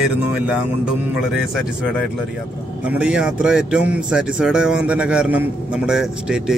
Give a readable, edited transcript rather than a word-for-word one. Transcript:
ആയിരുന്നു. എല്ലാം കൊണ്ടും വളരെ സാറ്റിസ്ഫൈഡ് ആയിട്ടുള്ള ഒരു യാത്ര. നമ്മുടെ ഈ യാത്ര ഏറ്റവും സാറ്റിസ്ഫൈഡ് ആവാൻ തന്നെ കാരണം നമ്മുടെ സ്റ്റേറ്റ്.